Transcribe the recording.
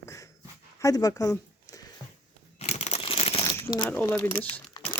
Hadi bakalım. Şunlar olabilir.